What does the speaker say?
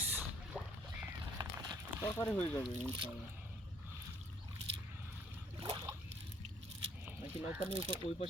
তরকারি হয়ে যাবে ইনশাআল্লাহ। নাকি নৌকা নিয়ে ওই পাশে।